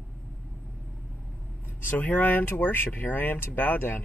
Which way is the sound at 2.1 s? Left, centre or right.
Left.